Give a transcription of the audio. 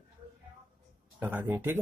लगा दिए, ठीक है।